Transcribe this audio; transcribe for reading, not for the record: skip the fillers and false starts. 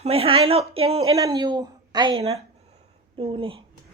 ไม่หายหรอกยังไอ้นั่นอยู่ไอ้นะ ดูนี่